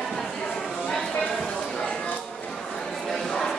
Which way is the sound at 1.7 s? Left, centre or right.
Left.